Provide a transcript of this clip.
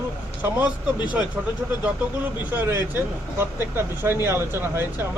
সমস্ত বিষয়, ছোট ছোট যতগুলো বিষয় রয়েছে প্রত্যেকটা বিষয় নিয়ে আলোচনা হয়েছে। আমরা।